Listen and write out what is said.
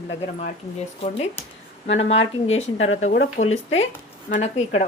దగ్గర మార్కింగ్ చేసుకోండి. మనం మార్కింగ్ చేసిన తర్వాత కూడా కొలిస్తే మనకు ఇక్కడ.